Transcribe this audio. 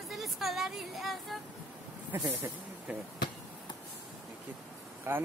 कसैले सलारी ल्याएछ।